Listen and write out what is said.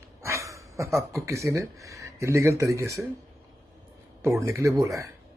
आपको किसी ने इलीगल तरीके से तोड़ने के लिए बोला है।